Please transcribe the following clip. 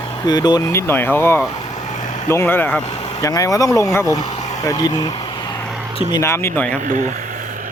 คือโดนนิดหน่อยเขาก็ ลงแล้วแหละครับยังไงมันก็ต้องลงครับผมแต่ดิน ที่มีน้ำนิดหน่อยครับดู